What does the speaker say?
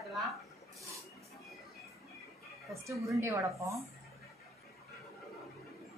First உருண்டை உடைப்போம்.